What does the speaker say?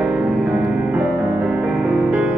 (no speech)